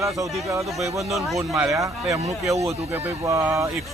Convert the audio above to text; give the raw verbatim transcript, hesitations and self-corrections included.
સૌથી પહેલાં તો ભાઈબંધોને ફોન માર્યા, તો એમનું કહેવું હતું કે ભાઈ એકસો.